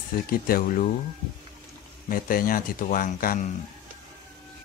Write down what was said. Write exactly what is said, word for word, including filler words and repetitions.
Sedikit dahulu metenya dituangkan.